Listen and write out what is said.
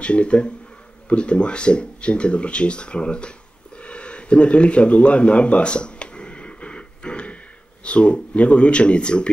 Činite, budite muhsin, činite dobročinstvo prema roditeljima. Jedne prilike Abdullah ibn Abbasa su njegovi učenici.